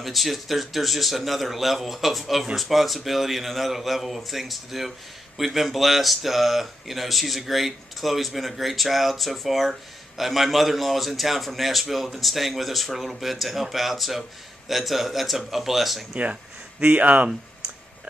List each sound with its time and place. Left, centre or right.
0.0 s speech: centre
16.8 s speech: right